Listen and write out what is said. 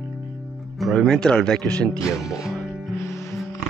Probabilmente era il vecchio sentiero, boh.